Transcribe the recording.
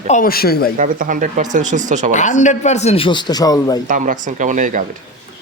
অবশ্যই ভাই। গাভী তো 100% সুস্থ সবল আছে। 100% সুস্থ সবল ভাই। দাম রাখছেন কেমন এই গাভীর?